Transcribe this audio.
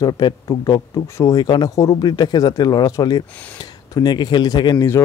পেটটোক, ডগটোক। চ' সেইকাৰণে সৰু ব্ৰিড ৰাখে যাতে ল'ৰা ছোৱালীয়ে ধুনীয়াকৈ খেলি থাকে নিজৰ।